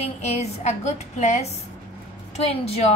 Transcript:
Is a good place to enjoy.